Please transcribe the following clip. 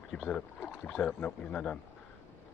Keep his head up. Keep his head up. Nope, he's not done.